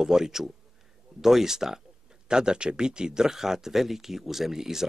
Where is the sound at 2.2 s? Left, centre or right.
Right.